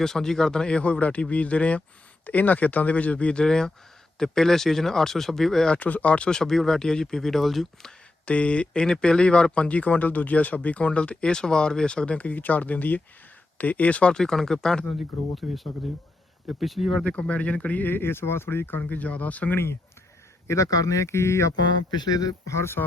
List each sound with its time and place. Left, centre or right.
0.0 s speech: centre
5.7 s speech: left; by 7.9 s centre
8.2 s speech: left
14.1 s speech: centre
14.9 s speech: centre
17.0 s speech: left
17.8 s speech: left
18.8 s speech: left
20.5 s speech: left
22.4 s speech: left